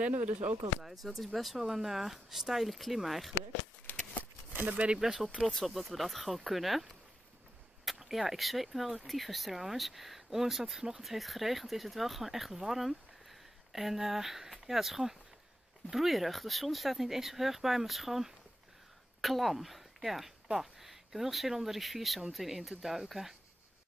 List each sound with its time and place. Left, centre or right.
0.1 s speech: right
0.7 s speech: centre
3.9 s shuffling cards: left
4.6 s speech: right
4.9 s speech: centre
5.4 s speech: centre